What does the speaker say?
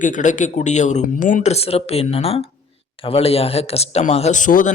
கிடைக்கக்கூடிய ஒரு மூன்று சிறப்பு என்னன்னா, கவலையாக, கஷ்டமாக, சோதனை.